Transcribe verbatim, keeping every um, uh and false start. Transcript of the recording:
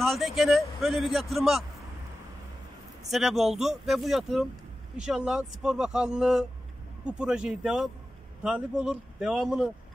Halde gene böyle bir yatırıma sebep oldu ve bu yatırım inşallah Spor Bakanlığı bu projeyi devam talip olur, devamını.